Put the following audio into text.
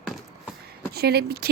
Şöyle bir.